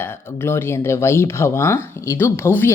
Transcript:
Glory ಅಂದರೆ ವೈಭವ, ಇದು ಭವ್ಯ.